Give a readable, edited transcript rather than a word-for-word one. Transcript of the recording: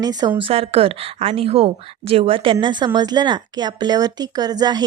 संसार कर. आणि हो, जेव्हा त्यांना समजलं ना की आपल्यावरती कर्ज आहे.